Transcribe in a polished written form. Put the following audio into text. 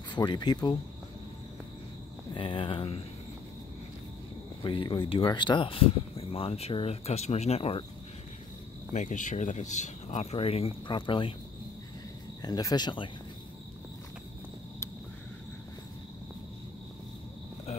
40 people, and we do our stuff. We monitor the customer's network, making sure that it's operating properly and efficiently.